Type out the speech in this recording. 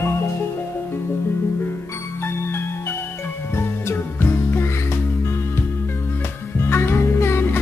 Cukupkah angan.